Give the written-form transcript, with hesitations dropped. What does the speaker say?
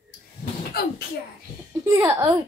Oh, God. Oh.